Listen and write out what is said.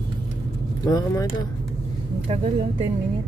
Baka mo ito. Ang tagal lang, 10 minutes.